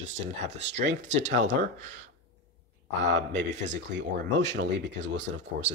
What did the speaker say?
Just didn't have the strength to tell her, maybe physically or emotionally, because Wilson, of course,